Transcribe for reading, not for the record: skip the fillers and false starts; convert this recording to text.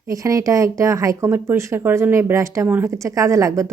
এখানে এটা একটা হাইকমোড পরিষ্কার করার জন্য এই ব্রাশটা মনে হচ্ছে কাজে লাগবে।